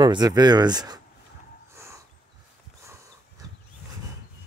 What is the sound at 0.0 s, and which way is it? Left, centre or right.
Speech, centre.